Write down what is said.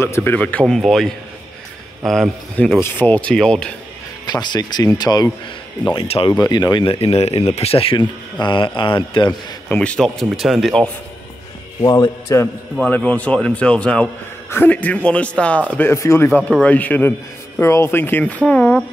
A bit of a convoy. I think there was 40 odd classics in tow, not in tow, but you know, in the procession, and we stopped and we turned it off while everyone sorted themselves out, and it didn't want to start. A bit of fuel evaporation, and we were all thinking,